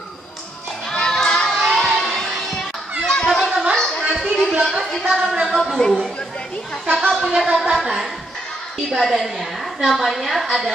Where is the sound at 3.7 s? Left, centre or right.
Centre.